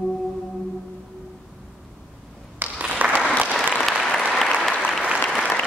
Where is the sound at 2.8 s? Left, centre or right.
Right.